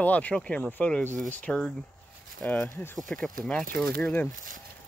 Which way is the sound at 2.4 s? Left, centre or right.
Left.